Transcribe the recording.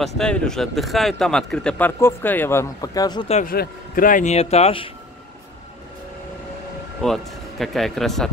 Поставили, уже отдыхают. Там открытая парковка, я вам покажу также. Крайний этаж. Вот какая красота.